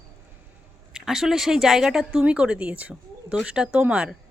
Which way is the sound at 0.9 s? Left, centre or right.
Centre.